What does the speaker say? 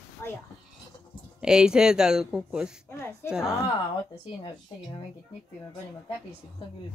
Ei, see tal kukkus ära. Aa, oota, siin me tegime mingit nippi, me panime käbisid ka külge.